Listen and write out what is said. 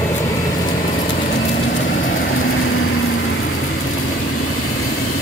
(no speech)